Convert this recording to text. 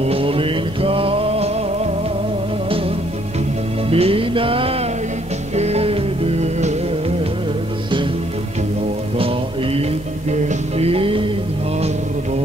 Kuninkaan. Minä itken yökseen, joka itken niin harvoin.